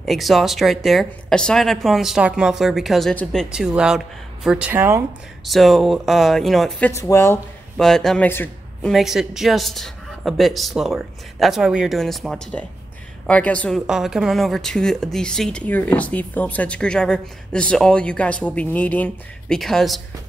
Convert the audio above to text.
Exhaust right there. Aside, I put on the stock muffler because it's a bit too loud for town. So, you know, it fits well, but that makes it just a bit slower. That's why we are doing this mod today. Alright guys, so coming on over to the seat, here is the Phillips head screwdriver. This is all you guys will be needing because